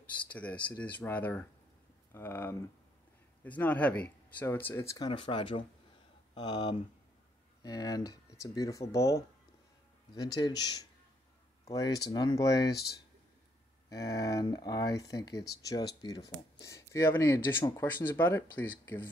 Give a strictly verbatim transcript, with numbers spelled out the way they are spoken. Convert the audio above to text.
To this, it is rather, um, it's not heavy, so it's it's kind of fragile, um, and it's a beautiful bowl, vintage, glazed and unglazed, and I think it's just beautiful. If you have any additional questions about it, please give